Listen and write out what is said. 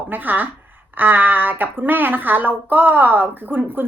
นะคะ กับคุณแม่นะคะเราก็คือคุณ